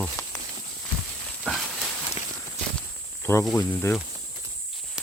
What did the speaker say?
돌아보고 있는데요.